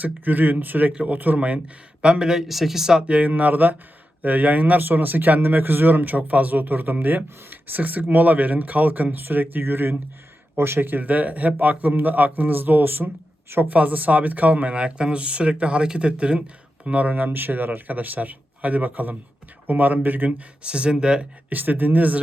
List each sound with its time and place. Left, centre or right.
0.0 s speech: right
1.4 s speech: right
2.5 s speech: centre
3.1 s speech: right
13.7 s speech: right
20.6 s speech: right
21.5 s speech: right